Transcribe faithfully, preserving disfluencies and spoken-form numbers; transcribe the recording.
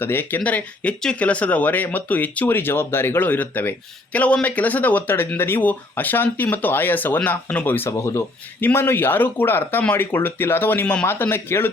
ಏಕೆಂದರೆ ಹೆಚ್ಚು ಕೆಲಸದ ಹೊರೆ ಮತ್ತು ಹೆಚ್ಚುವರಿ ಜವಾಬ್ದಾರಿಗಳು ಇರುತ್ತವೆ. ಕೆಲವೊಮ್ಮೆ ಕೆಲಸದ ಒತ್ತಡದಿಂದ ನೀವು ಅಶಾಂತಿ ಮತ್ತು ಆಯಾಸವನ್ನು ಅನುಭವಿಸಬಹುದು. ನಿಮ್ಮನ್ನು ಯಾರೂ ಕೂಡ ಅರ್ಥ ಮಾಡಿಕೊಳ್ಳುತ್ತಿಲ್ಲ ಅಥವಾ ನಿಮ್ಮ ಮಾತನ್ನು ಕೇಳು.